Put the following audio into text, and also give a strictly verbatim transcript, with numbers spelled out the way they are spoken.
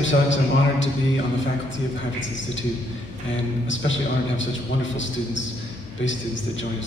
Suggs. I'm honored to be on the faculty of the Heifetz Institute, and especially honored to have such wonderful students, bass students that join us.